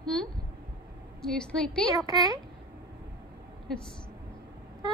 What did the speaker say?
Hmm? You sleepy? Okay. It's.